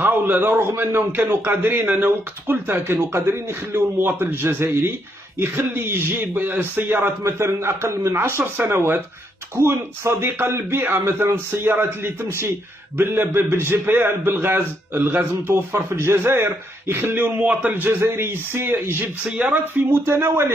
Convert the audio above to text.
ولا لا، رغم انهم كانوا قادرين، أنا وقت قلتها كانوا قادرين يخليوا المواطن الجزائري يخلي يجيب السيارات مثلا أقل من 10 سنوات تكون صديقه للبيئة، مثلا السيارات اللي تمشي بال GPL، بالغاز، الغاز متوفر في الجزائر، يخليوا المواطن الجزائري يجيب سيارات في متناوله.